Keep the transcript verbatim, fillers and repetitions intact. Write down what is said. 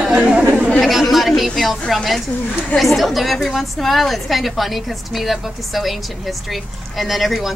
I got a lot of hate mail from it. I still do every once in a while. It's kind of funny because to me that book is so ancient history, and then every once